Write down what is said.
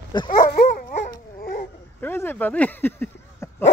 Who is it, buddy?